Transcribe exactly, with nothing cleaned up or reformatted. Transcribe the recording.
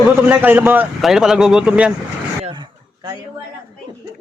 Gutom na, kanina pa, kanina pa nagugutom yan. Kaya mo.